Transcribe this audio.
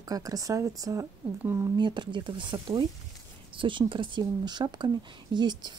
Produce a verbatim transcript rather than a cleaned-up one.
Такая красавица, метр где-то высотой, с очень красивыми шапками. Есть.